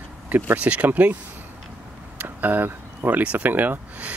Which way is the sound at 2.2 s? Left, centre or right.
Right.